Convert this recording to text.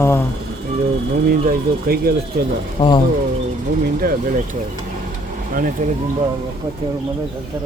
ಇದು ಭೂಮಿಯಿಂದ, ಇದು ಕೈಗೆಲಸದಲ್ಲ, ಇದು ಭೂಮಿಯಿಂದ ಬೆಳೆಯುತ್ತೆ. ಆನೆ ತಲೆ ದಿಂಬ 72 ಮನೆ.